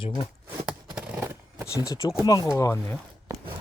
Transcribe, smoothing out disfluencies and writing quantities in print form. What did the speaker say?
그리고 진짜 조그만 거가 왔네요.